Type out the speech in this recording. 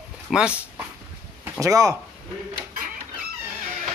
Mas. Mas Eko.